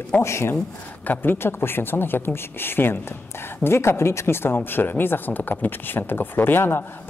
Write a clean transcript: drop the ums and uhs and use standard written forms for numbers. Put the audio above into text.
8 kapliczek poświęconych jakimś świętym. Dwie kapliczki stoją przy remizach, są to kapliczki świętego Floriana.